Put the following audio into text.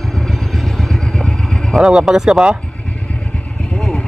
Ano, magpapagas ka pa? Oo.